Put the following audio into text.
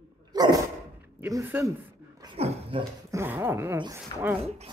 Gib mir 5.